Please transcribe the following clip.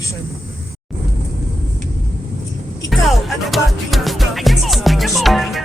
Ikaw, ano ba ang iyong opinion sa sitwasyon na ito?